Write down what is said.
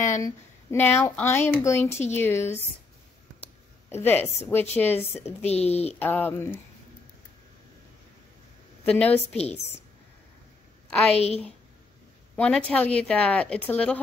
And now I am going to use this, which is the nosepiece. I want to tell you that it's a little